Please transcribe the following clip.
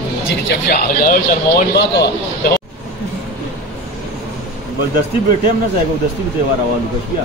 چپ شه، شرمول ما کوه. بس دستی به ټایم نه ځای کو، دستی به ته واره والو بس بیا.